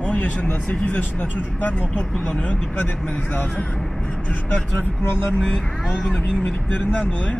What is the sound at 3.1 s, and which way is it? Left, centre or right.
Speech, left.